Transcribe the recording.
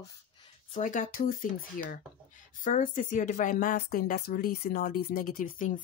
So I got two things here. First is your divine masculine that's releasing all these negative things.